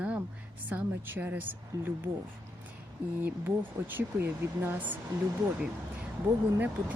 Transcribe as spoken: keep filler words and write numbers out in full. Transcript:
Нам саме через любов. І Бог очікує від нас любові. Богу не потрібно.